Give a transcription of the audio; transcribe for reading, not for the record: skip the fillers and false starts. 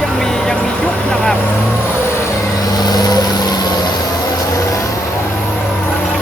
ยังมียุบนะครับ